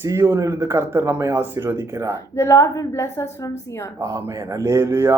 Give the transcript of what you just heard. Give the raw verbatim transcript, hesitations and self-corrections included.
சீயோனிலிருந்து கர்த்தர் நம்மை ஆசீர்வதிக்கிறார். The Lord will bless us from Zion. Amen. Hallelujah.